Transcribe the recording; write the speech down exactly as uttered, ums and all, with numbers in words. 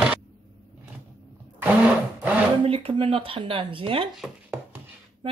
دابا ملي كملنا طحناه مزيان.